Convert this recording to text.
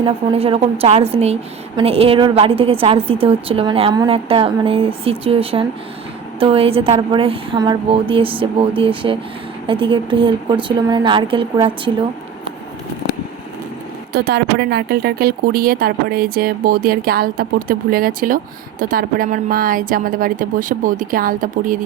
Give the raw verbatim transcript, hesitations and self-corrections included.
না, ফোনে সেরকম চার্জ নেই, মানে এর ওর বাড়ি থেকে চার্জ দিতে হচ্ছিলো, মানে এমন একটা মানে সিচুয়েশান। তো এই যে তারপরে আমার বৌদি এসছে, বৌদি এসে এদিকে একটু হেল্প করছিলো, মানে নারকেল কুড়াচ্ছিলো। তো তারপরে নারকেল টারকেল কুড়িয়ে তারপরে এই যে বৌদি আর কি আলতা পরতে ভুলে গেছিলো, তো তারপরে আমার মা এই যে আমাদের বাড়িতে বসে বৌদিকে আলতা পরিয়ে।